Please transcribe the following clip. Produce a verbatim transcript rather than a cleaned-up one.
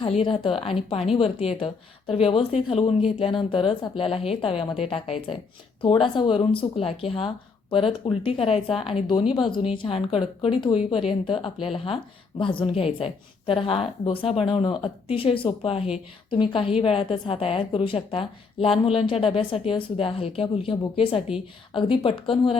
खाली राहतं आणि पाणी वरती येतं. तर व्यवस्थित हलवून घेतल्यानंतरच आपल्याला हे तव्यामध्ये टाकायचं आहे. थोडासा वरून सुकला की हा परत उलटी करायचा आणि दोन्ही बाजूनी छान कडकडीत होईपर्यंत आपल्याला हा भाजून घ्यायचा आहे. तर हा डोसा बनवणं अतिशय सोपं आहे. तुम्ही काही वेळातच हा तयार करू शकता. लहान मुलांच्या डब्यासाठी असू द्या, हलक्या फुलक्या भुकेसाठी अगदी पटकन होणारा.